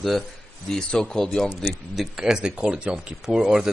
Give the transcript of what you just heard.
The so-called Yom, as they call it, Yom Kippur, or the